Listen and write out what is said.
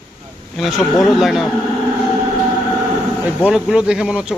এখানে সব বলদ লাইন আপ। এই বলদগুলো দেখে মনে হচ্ছে।